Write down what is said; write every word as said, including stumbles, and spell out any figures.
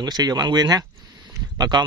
Đừng có sử dụng Anguin ha bà con.